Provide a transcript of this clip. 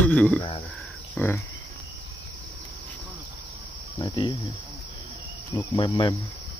Già rồi. Vâng. Này tí luộc mềm mềm.